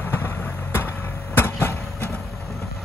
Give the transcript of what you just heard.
(no speech)